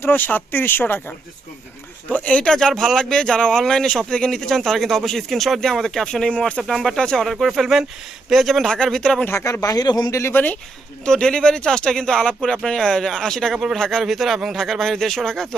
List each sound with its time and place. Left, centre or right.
0.0 s speech: left
2.0 s speech: left
2.4 s speech: centre
8.7 s speech: centre
9.3 s speech: left
10.3 s speech: left
11.0 s speech: centre
13.5 s speech: centre
13.7 s speech: centre